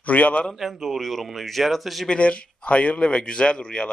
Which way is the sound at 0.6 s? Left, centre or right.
Centre.